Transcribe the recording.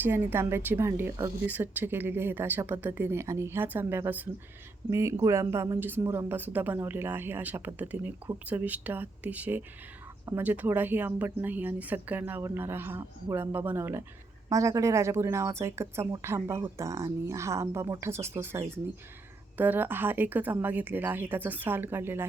आणि तांब्याची भांडी अगदी स्वच्छ केलेली आहेत अशा पद्धतीने. आणि ह्याच आंब्यापासून मी गुळांबा म्हणजेच मुरंबासुद्धा बनवलेला आहे अशा पद्धतीने. खूप चविष्ट, अतिशय म्हणजे थोडाही आंबट नाही आणि सगळ्यांना आवडणारा हा गुळांबा बनवला आहे. माझ्याकडे राजापुरी नावाचा एक कच्चा मोठा आंबा होता आणि हा आंबा मोठाच असतो साईजनी, तर हा एकच आंबा घेतलेला आहे, त्याचा साल काढलेला आहे.